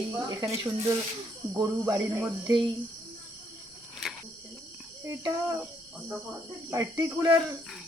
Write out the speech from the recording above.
এখানে সুন্দর গরু বাড়ির মধ্যেই। এটা পার্টিকুলার।